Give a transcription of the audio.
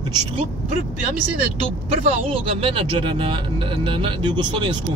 Znači, ja mislim da je to prva uloga menadžera na jugoslovenskom.